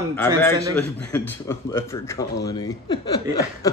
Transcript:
I've actually been to a leper colony. Yeah.